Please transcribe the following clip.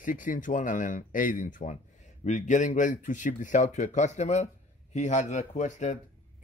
6-inch one and an 8-inch one. We're getting ready to ship this out to a customer. He has requested